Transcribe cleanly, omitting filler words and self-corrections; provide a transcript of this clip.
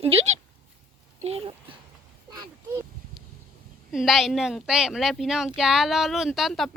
หยุด นี่ลูก ได้หนึ่งแต้มแล้วพี่น้องจ้ารอรุ่นตอนต่อไป